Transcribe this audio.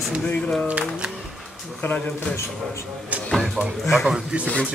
Mislim da igra Canadian Thrasher, znaš. Pa, takav isti princip.